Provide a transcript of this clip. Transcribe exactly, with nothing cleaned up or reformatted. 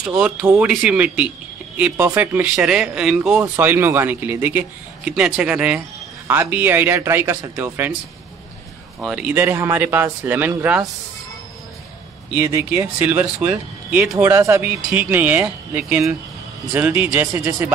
और थोड़ी सी मिट्टी, ये परफेक्ट मिक्सचर है इनको सॉइल में उगाने के लिए। देखिए कितने अच्छे कर रहे हैं। आप भी ये आइडिया ट्राई कर सकते हो फ्रेंड्स। और इधर है हमारे पास लेमन ग्रास, ये देखिए सिल्वर स्क्विल। ये थोड़ा सा भी ठीक नहीं है, लेकिन जल्दी जैसे जैसे।